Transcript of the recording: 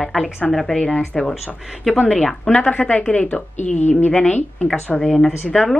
Alexandra Pereira en este bolso. Yo pondría una tarjeta de crédito y mi DNI en caso de necesitarlo.